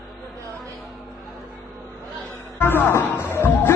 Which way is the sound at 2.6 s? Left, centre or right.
Left.